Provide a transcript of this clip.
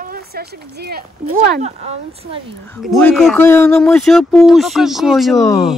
Саша, где? Вон. А он словил. Где? Ой, какая она масяпусенькая.